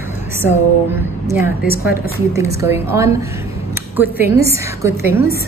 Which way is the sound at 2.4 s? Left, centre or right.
Centre.